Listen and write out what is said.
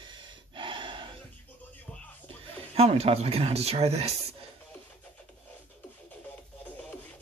How many times am I gonna have to try this?